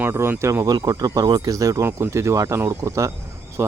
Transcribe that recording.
ಮಾಡ್ರು ಅಂತೇಳಿ ಮೊಬೈಲ್ ಕೊಟ್ಟರು. ಪರ್ಗಳು ಕಿಸ್ದಾಗ ಇಟ್ಕೊಂಡು ಕುಂತಿದ್ವಿ ಆಟ ನೋಡ್ಕೋತ. ಸೊ.